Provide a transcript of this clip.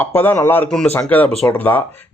அப்போ தான் நல்லா இருக்கும்னு சங்கர் அப்போ சொல்கிறதா?